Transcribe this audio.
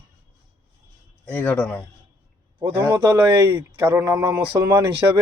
এই ঘটনা। প্রথমত হলো এই কারণ আমরা মুসলমান হিসাবে।